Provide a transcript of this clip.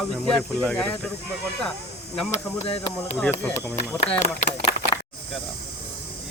ವಿದ್ಯಾರ್ಥಿಗೆ ನ್ಯಾಯ ದೊರಕಬೇಕು ಅಂತ ನಮ್ಮ ಸಮುದಾಯದ ಮೂಲಕ ಅವ್ರಿಗೆ ಒತ್ತಾಯ ಮಾಡ್ತಾ ಇದ್ದೀವಿ. ನಮಸ್ಕಾರ. ಈ